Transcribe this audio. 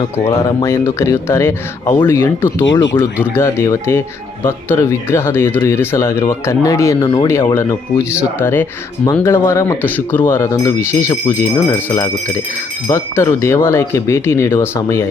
ಕೋಲಾರಮ್ಮ ಎಂದು ಕರೆಯುತ್ತಾರೆ. ಅವಳು 8 ತೋಳುಗಳು ದುರ್ಗಾ ದೇವತೆ. ಭಕ್ತರು ವಿಗ್ರಹದ ಎದುರು ಇರಿಸಲಾಗಿರುವ ಕನ್ನಡಿಯನ್ನು ನೋಡಿ ಅವಳನ್ನು ಪೂಜಿಸುತ್ತಾರೆ. ಮಂಗಳವಾರ ಮತ್ತು ಶುಕ್ರವಾರದಂದು ವಿಶೇಷ ಪೂಜೆಯನ್ನು ನಡೆಸಲಾಗುತ್ತದೆ. ಭಕ್ತರು ದೇವಾಲಯಕ್ಕೆ ಭೇಟಿ ನೀಡುವ ಸಮಯ.